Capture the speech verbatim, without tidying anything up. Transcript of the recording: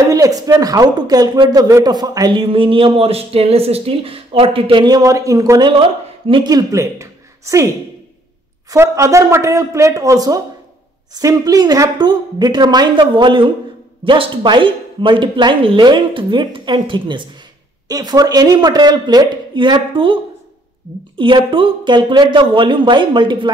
I will explain how to calculate the weight of aluminium or stainless steel or titanium or Inconel or nickel plate. See, for other material plate also, simply you have to determine the volume just by multiplying length, width and thickness. For any material plate, you have to you have to calculate the volume by multiplying.